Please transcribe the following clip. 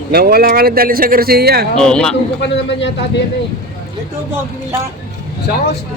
Nang wala ka na dali sa Garcia. Oo nga. Tubo ka na naman yata din eh. May tubo, binila. Sauce?